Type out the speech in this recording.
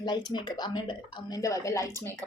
Light makeup, അമ്മേന്റെ വക light makeup.